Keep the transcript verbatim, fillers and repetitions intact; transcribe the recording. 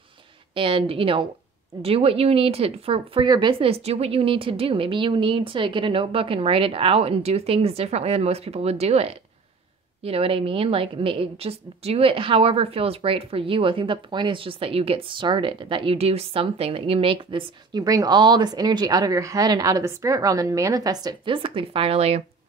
And, you know, do what you need to, for, for your business, do what you need to do. Maybe you need to get a notebook and write it out and do things differently than most people would do it. You know what I mean? Like, just do it however feels right for you. I think the point is just that you get started, that you do something, that you make this, you bring all this energy out of your head and out of the spirit realm and manifest it physically finally.